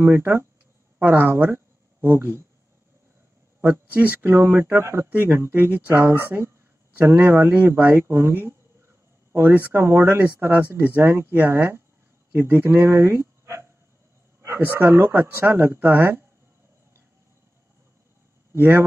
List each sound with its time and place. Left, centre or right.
0.0 s speech: right
3.9 s speech: right
18.5 s speech: right